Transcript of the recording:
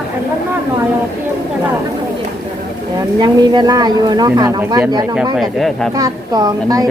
อันมันนอนหน่อยเราเตรียมจะเรา เดี๋ยวยังมีเวลาอยู่เนาะค่ะน้องวันเดี๋ยวน้องวันก็ คัดกรองไต่